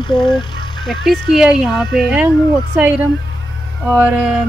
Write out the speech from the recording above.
को प्रैक्टिस किया है यहाँ पे। मैं हूँ अक्सा इरम और।